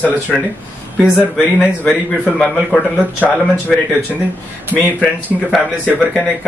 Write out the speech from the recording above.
అలా చూడండి. Piece are very nice, very beautiful. Mulmul cotton లో చాలా మంచి వెరైటీ వచ్చింది. మీ ఫ్రెండ్స్ ఇంకా ఫ్యామిలీస్ ఎవరికైనా.